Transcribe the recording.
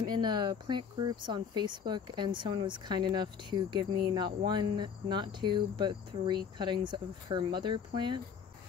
I'm in plant groups on Facebook, and someone was kind enough to give me not one, not two, but three cuttings of her mother plant.